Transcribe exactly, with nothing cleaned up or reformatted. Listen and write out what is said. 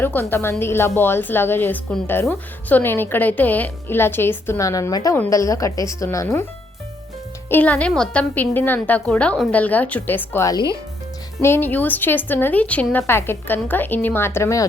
కొంతమంది ఇలా బాల్స్ లాగా చేసుకుంటారు. సో నేను ఇక్కడైతే ఇలా చేస్తున్నాను అనమాట, ఉండలుగా కట్టేస్తున్నాను. ఇలానే మొత్తం పిండినంతా కూడా ఉండలుగా చుట్టేసుకోవాలి. నేను యూస్ చేస్తున్నది చిన్న ప్యాకెట్ కనుక ఇన్ని మాత్రమే.